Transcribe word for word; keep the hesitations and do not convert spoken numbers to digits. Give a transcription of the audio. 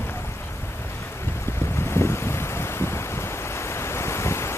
(no speech)